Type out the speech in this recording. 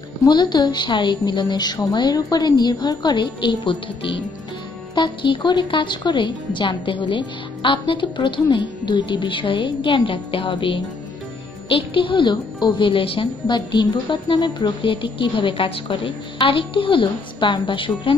মূলত শারীরিক মিলনের সময়ের উপরে নির্ভর করে এই পদ্ধতি। তা কি করে কাজ করে জানতে হলে আপনাকে প্রথমে দুইটি বিষয়ে জ্ঞান রাখতে হবে। একটি হলো ওভুলেশন বা ডিম্বপাত নামে প্রক্রিয়াটি কিভাবে কাজ করে, আরেকটি হলো স্পার্ম বা শুক্রাণু।